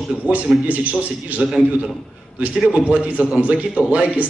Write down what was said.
Ты 8 или 10 часов сидишь за компьютером. То есть тебе будут платиться там за какие-то лайки.